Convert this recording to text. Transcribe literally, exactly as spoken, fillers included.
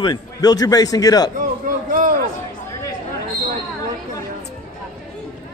Build your base and get up. Go, go, go. There you go.